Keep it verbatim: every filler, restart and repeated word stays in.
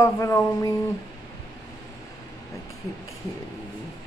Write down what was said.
Loving on me. That cute kitty.